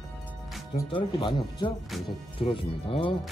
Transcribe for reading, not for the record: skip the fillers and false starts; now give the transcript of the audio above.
그래서 자를 게 많이 없죠? 그래서 들어줍니다.